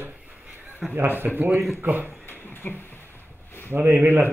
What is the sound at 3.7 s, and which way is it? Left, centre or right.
Speech, right.